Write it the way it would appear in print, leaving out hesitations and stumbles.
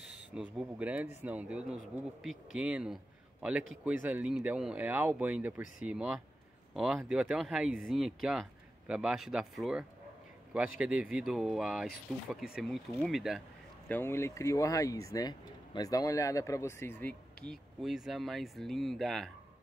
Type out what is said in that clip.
Nos bulbos grandes não, deu nos bulbos pequenos. Olha que coisa linda, é alba ainda por cima, ó. Ó, deu até uma raizinha aqui, ó, pra baixo da flor. Eu acho que é devido à estufa aqui ser muito úmida, então ele criou a raiz, né? Mas dá uma olhada pra vocês verem que coisa mais linda.